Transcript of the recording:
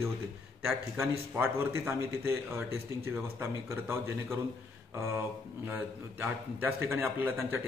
होते त्या ठिकाणी स्पॉटवरतीच आम्ही तिथे टेस्टिंगची व्यवस्था आम्ही करत आहोत, जेणेकरून त्याच ठिकाणी आपल्याला त्यांच्या.